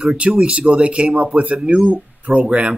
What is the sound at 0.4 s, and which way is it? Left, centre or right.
Speech, right.